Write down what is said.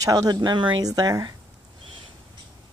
Childhood memories there.